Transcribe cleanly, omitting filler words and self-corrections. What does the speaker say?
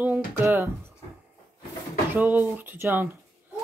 Սունկը, ժողովուրդ ջան։